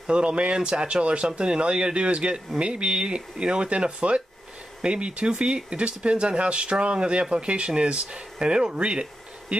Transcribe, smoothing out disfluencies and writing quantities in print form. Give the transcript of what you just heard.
A little man satchel or something, and all you gotta do is get maybe, you know, within a foot, maybe 2 feet. It just depends on how strong of the amplification is, and it'll read it.